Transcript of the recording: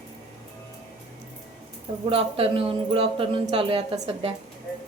तर good afternoon, good afternoon चालू आहे आता सध्या.